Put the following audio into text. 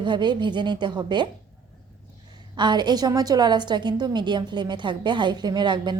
এভাবে ভেজে নিতে হবে। আর এই সময় চুলার আঁচটা কিন্তু মিডিয়াম ফ্লেমে থাকবে, হাই ফ্লেমে রাখবেন।